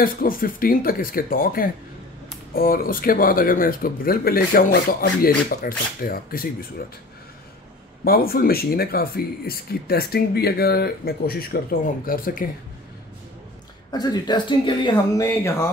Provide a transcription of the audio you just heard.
इसको 15 तक इसके टॉक हैं और उसके बाद अगर मैं इसको ब्रिल पे लेके आऊँगा तो अब ये नहीं पकड़ सकते आप किसी भी सूरत। पावरफुल मशीन है काफ़ी। इसकी टेस्टिंग भी अगर मैं कोशिश करता हूँ हम कर सकें। अच्छा जी, टेस्टिंग के लिए हमने यहाँ।